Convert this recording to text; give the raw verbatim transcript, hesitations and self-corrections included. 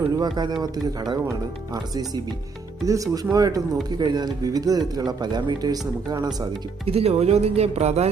ഒഴിവാക്കാനാവാത്തൊരു ഘടകമാണ് R C C B. ഇതിൽ സൂക്ഷ്മമായിട്ടൊന്ന് നോക്കിക്കഴിഞ്ഞാൽ വിവിധ തരത്തിലുള്ള പാരാമീറ്റേഴ്സ് നമുക്ക് കാണാൻ സാധിക്കും. ഇതിൽ ഓരോന്നിന്റെയും പ്രാധാന്യം.